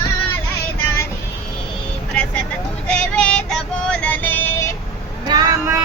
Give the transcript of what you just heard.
दारी प्रसत तुझे वेद बोलले. ब्राह्मण.